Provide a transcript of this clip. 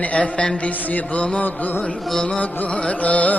Efendisi bu mudur, bu mudur?